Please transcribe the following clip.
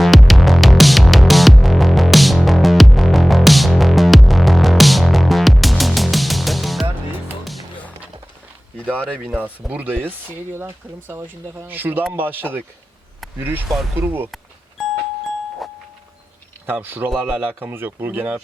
Neredeyiz? İdare binası buradayız. Şey diyorlar, Kırım Savaşı'nda falan. Şuradan başladık. Yürüyüş parkuru bu. Tamam, şuralarla alakamız yok. Bu genel.